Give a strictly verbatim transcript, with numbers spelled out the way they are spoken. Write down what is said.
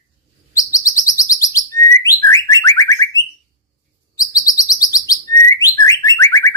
(no speech)